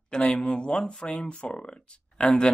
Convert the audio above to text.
Then I move one frame forward. And then